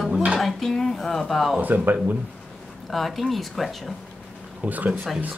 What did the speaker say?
Wound, I think about. Was that a bite wound? I think he scratched. Who scratched? Looks like he